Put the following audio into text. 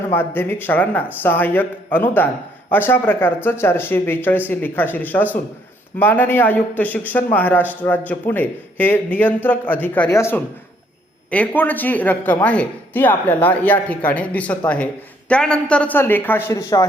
माध्यमिक शाळांना सहाय्यक अनुदान अशा प्रकारचं 442 हे लेखाशीर्ष असून माननीय आयुक्त शिक्षण, महाराष्ट्र राज्य, पुणे हे नियंत्रक अधिकारी असून एकूण जी रक्कम आहे ती आपल्याला या ठिकाणी दिसत आहे. त्यानंतरचं लेखाशीर्ष.